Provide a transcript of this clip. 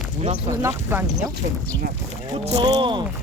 문학산. 문학산이요? 문학산. 그쵸.